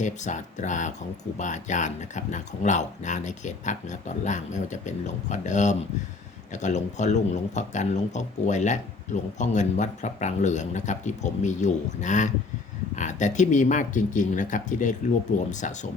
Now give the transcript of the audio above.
ทพศาสตราของครูบาอาจารย์นะครับนะของเรานะในเขตภาคเหนือตอนล่างไม่ว่าจะเป็นหลวงพ่อเดิม แล้วก็หลวงพ่อลุ่งหลวงพ่อกันหลวงพ่อกวยและหลวงพ่อเงินวัดพระปรางเหลืองนะครับที่ผมมีอยู่นะ แต่ที่มีมากจริงๆนะครับที่ได้รวบรวมสะสม